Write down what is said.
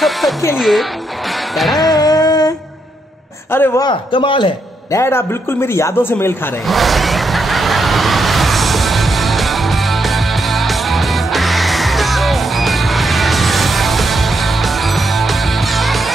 तब तक के लिए अरे वाह, कमाल है डैड, आप बिल्कुल मेरी यादों से मेल खा रहे हैं।